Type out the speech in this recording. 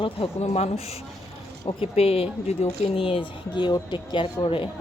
থাকুক, কোনো মানুষ ওকে পেয়ে যদি ওকে নিয়ে গিয়ে ওর টেক কেয়ার করে।